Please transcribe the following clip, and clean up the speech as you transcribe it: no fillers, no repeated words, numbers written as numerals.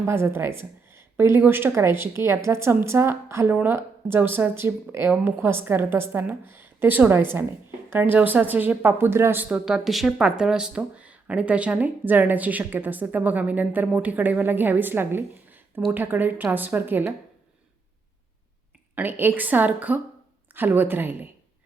भाजत राहायचं. पहिली गोष्ट करायची की यातला चमचा हलवणं जवसाची मुखवास करत असताना ते सोडायचा नाही, कारण जवसाचं जे पापुद्रा असतो तो अतिशय पातळ असतो आणि त्याच्याने जळण्याची शक्यता असते. तर बघा, मी नंतर मोठी कढई मला घ्यावीच लागली, तर मोठ्या कढईत ट्रान्सफर केलं आणि एकसारखं हलवत राहिले.